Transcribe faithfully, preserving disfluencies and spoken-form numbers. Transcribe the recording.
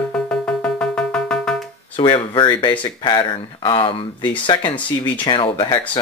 So we have a very basic pattern. Um, the second C V channel of the Hexohm